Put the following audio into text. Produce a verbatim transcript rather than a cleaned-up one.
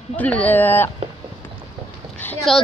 Bleh. So.